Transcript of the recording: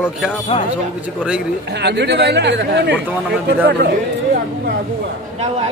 ଜଳଖିଆ ପାଣି ସବୁ କିଛି କରେଇକିରି ବର୍ତ୍ତମାନ ଆମେ ବିଦାୟ ନେଉଛୁ।